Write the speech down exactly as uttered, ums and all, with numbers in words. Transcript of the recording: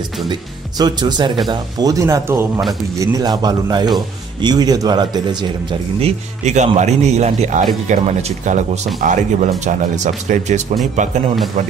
చేస్తుంది. సో చూశారు కదా, పుదీనాతో మనకు ఎన్ని లాభాలు ఉన్నాయో ఈ వీడియో ద్వారా తెలియజేయడం జరిగింది. ఇక మరిన్ని ఇలాంటి ఆరోగ్యకరమైన చిట్కాల కోసం ఆరోగ్య బలం ఛానల్ని సబ్స్క్రైబ్ చేసుకుని పక్కనే ఉన్నటువంటి